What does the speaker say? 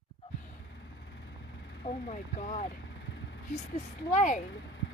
Oh my god. He's the slang.